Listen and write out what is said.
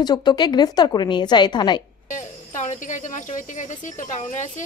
অভিযুক্তকে গ্রেফতার করে নিয়ে যায় থানায়। টাউনের দিকে আইতে, মাস্টার বাড়ির দিকে আইতেছি, তো টাউনে আছি।